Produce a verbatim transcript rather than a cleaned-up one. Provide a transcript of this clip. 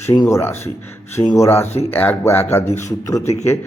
সিংহ রাশি। সিংহ রাশি এক বা একাধিক সূত্র থেকে।